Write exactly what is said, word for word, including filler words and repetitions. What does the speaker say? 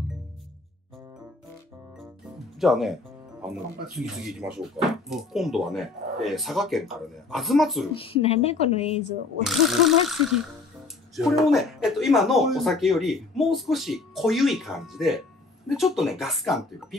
じゃあね、あの、次々行きましょうか。今度はね、えー、佐賀県からね、東鶴。なんだこの映像。男祭り。これをね、えっと、今のお酒よりもう少し濃ゆい感じで、で、ちょっとね、ガス感っていうか、ピ